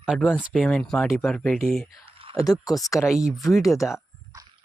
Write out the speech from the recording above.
Advance payment ಮಾಡಿ ಬರಬೇಡಿ. ಅದಕ್ಕೋಸ್ಕರ ಈ ವಿಡಿಯೋದ.